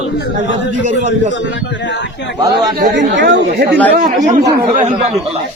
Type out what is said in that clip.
সেদিন।